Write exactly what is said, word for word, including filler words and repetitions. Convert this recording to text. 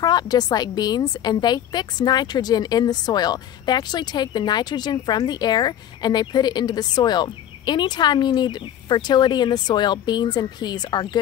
Crop just like beans, and they fix nitrogen in the soil. They actually take the nitrogen from the air and they put it into the soil. Anytime you need fertility in the soil, beans and peas are good.